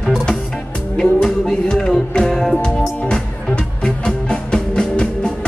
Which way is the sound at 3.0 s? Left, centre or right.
Centre.